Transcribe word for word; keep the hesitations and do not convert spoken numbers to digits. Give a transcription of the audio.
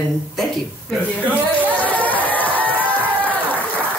Thank you. Thank you.